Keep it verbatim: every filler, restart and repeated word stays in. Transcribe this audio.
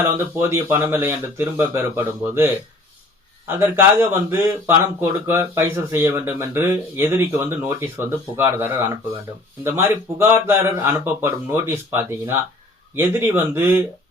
வந்து போதிய பணம் இல்லை என்று திரும்ப பெறப்படும் போது அதற்காக வந்து பணம் கொடுக்க பைசல் செய்ய வேண்டும் என்று எதிரிக்கு வந்து நோட்டீஸ் வந்து புகார்தாரர் அனுப்ப வேண்டும். இந்த மாதிரி புகார்தாரர் அனுப்பப்படும் நோட்டீஸ் பார்த்தீங்கன்னா எதிரி வந்து.